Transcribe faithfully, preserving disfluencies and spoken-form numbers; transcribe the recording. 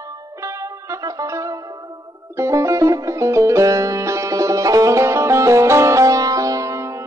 (no speech)